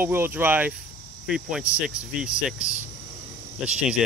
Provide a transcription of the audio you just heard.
Four-wheel drive, 3.6 V6. Let's change the